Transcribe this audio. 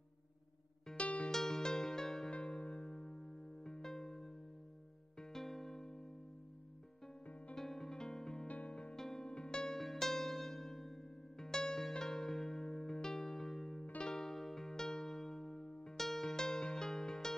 (no speech)